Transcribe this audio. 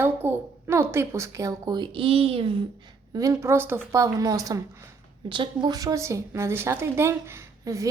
Ну, типу скелку, і він просто впав носом. Джек був в шоці. На 10-й день він.